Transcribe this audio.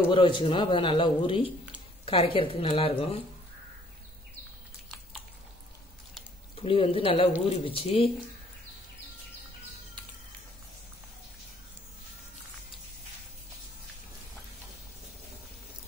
ஊற வச்சுக்கணும். அப்போ தான் நல்லா ஊறி கரைக்கிறதுக்கு நல்லாயிருக்கும். புளி வந்து நல்லா ஊறி வச்சு.